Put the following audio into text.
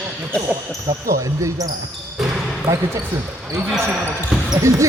납도 MJ잖아. 마이클 잭슨. ADHD는 어쩔 수 없어.